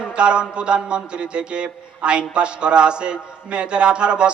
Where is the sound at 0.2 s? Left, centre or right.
Right.